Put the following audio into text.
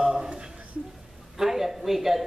We got.